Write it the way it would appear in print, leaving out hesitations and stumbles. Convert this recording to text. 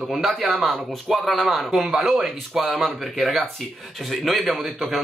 Con dati alla mano, con squadra alla mano, con valore di squadra alla mano, perché ragazzi, cioè, se noi abbiamo detto che è un